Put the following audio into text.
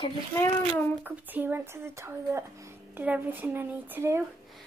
I just made my mum a cup of tea, went to the toilet, did everything I need to do.